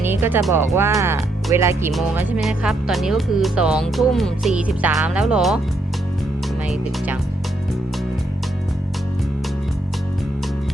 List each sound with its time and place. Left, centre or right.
0.0 s speech: centre